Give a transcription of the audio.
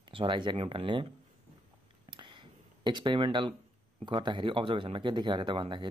Sir Isaac न्युटनले experimental गर्दाखेरि अब्जर्भेसनमा के देख्यो अरे त भन्दाखेरि।